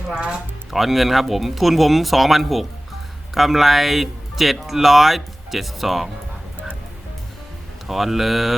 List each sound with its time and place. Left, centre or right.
0.1 s speech: right
0.7 s speech: centre
7.9 s speech: centre